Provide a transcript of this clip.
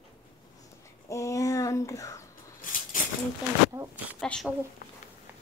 And anything else special?